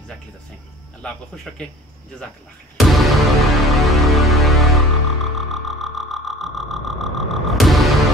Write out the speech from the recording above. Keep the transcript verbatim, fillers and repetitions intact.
Exactly the same. अल्लाह आपको खुश रखे। जज़ाकल्लाह खैर।